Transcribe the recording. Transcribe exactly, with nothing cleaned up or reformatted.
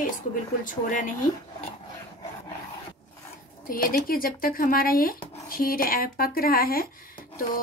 इसको बिल्कुल छोड़ा नहीं। तो ये देखिए जब तक हमारा ये खीर पक रहा है तो।